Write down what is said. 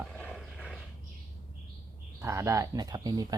ทาได้นะครับไม่มีปัญ